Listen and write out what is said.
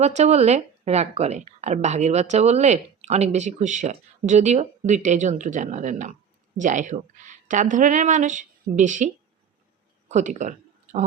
বাচ্চা বললে রাগ করে, আর বাঘের বাচ্চা বললে অনেক বেশি খুশি হয়, যদিও দুইটাই জন্তু জানোয়ারের নাম। যাই হোক, চার ধরনের মানুষ বেশি ক্ষতিকর।